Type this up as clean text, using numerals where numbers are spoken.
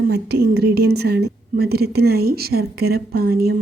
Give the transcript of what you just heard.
മറ്റ് ഇൻഗ്രീഡിയൻസ് ആണ്. മധുരത്തിനായി ശർക്കര പാനീയം.